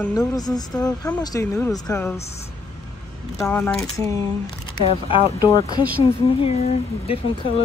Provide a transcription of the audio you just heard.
Noodles and stuff. How much do noodles cost? $1.19. Have outdoor cushions in here, different colors.